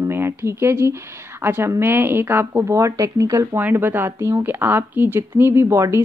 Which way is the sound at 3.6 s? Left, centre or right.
Right.